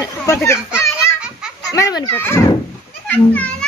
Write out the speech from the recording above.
പുറത്തേക്ക്. മേലെ പുറത്തേക്ക്.